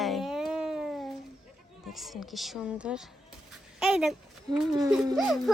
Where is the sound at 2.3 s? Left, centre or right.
Centre.